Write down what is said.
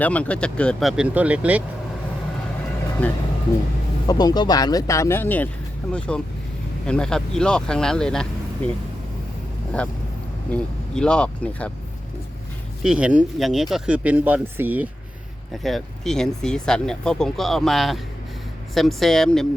แล้วมันก็จะเกิดมาเป็นต้นเล็กๆนะนี่เพราะผมก็หว่านไว้ตามนี้เนี่ยท่านผู้ชม เห็นไหมครับ อีลอกครั้งนั้นเลยนะนี่ นะครับ นี่อีลอกนี่ครับ ที่เห็นอย่างนี้ก็คือเป็นบอนสี นะครับที่เห็นสีสันเนี่ยเพราะผมก็เอามา แซมแซมเห